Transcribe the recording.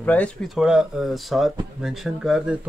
Price भी थोड़ा साथ मेंशन कर देता।